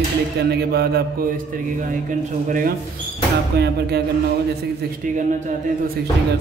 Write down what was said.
Click करने के बाद आपको इस तरीके का आइकन शो करेगा। आपको यहाँ पर क्या करना होगा, जैसे कि 60 करना चाहते हैं तो 60 कर।